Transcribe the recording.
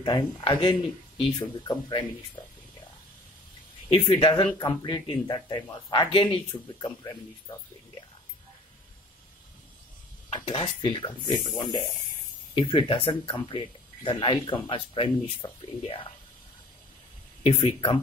Time, again he should become Prime Minister of India. If he doesn't complete in that time also, again he should become Prime Minister of India. At last he'll complete one day. If he doesn't complete, then I'll come as Prime Minister of India. If he completes